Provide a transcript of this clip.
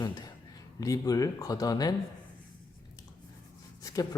돼요. Rib을 걷어낸 scapula.